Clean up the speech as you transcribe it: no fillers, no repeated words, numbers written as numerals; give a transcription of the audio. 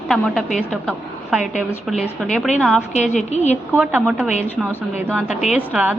Tomato paste ఒక 5 table స్పూన్లు వేసుకోండి. ఎప్పుడైనా హాఫ్ కేజీకి ఎక్కువ టమోటా వేయాల్సిన అవసరం లేదు, అంత టేస్ట్ రాదు.